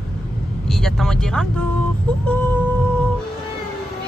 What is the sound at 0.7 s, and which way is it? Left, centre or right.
Speech, centre.